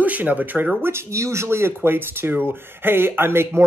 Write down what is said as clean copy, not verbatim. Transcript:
Of a trader, which usually equates to, hey, I make more